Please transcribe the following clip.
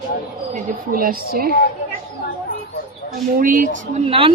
এই যে ফুল আসছে, মরিচ, মানে নানা।